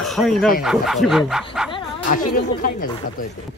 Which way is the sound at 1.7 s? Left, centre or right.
Centre.